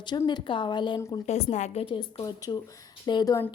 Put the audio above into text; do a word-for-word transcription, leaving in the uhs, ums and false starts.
మీరు కావాలి అనుకుంటే స్నాక్గా చేసుకోవచ్చు, లేదు అంటే.